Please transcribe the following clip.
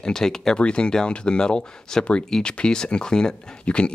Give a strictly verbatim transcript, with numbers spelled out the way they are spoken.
And take everything down to the metal, separate each piece and clean it. You can